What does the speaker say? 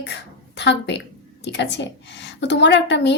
থাকবে, ঠিক আছে? তো তোমারও একটা মেয়ে।